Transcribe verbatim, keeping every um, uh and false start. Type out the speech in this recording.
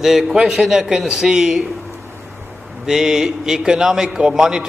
The questioner can see the economic or monetary.